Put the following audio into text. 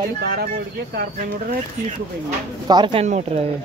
12 volt की car fan motor है, 30 रुपए की। Car fan motor है।